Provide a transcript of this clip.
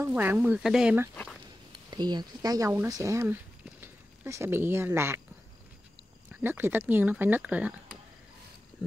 Hôm qua mưa cả đêm á thì cái trái dâu nó sẽ bị lạc. Nứt thì tất nhiên nó phải nứt rồi đó.